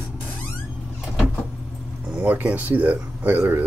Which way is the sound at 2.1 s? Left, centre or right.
Right.